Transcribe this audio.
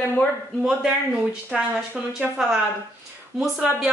É Modernude, tá? Eu acho que eu não tinha falado. Mousse labial.